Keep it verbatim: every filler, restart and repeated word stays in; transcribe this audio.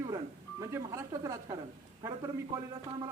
विवरण म्हणजे महाराष्ट्राचं राजकारण. खरं तर मी कॉलेज असताना मला.